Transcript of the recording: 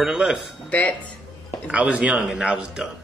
And left. That I was young and I was dumb.